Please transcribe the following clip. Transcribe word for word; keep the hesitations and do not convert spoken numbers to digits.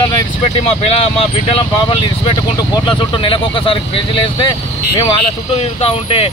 ఇడిచిపెట్టి మా పిల్ల మా బిడ్డలను పాపలను ఇడిచిపెట్టుకుంటూ కోర్టుల చుట్టూ నెలకొకసారి కేసులు వేస్తే మేము వాళ్ళ చుట్టూ తిరుగుతూ ఉంటే.